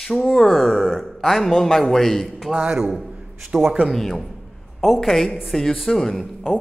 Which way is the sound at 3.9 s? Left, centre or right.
Centre.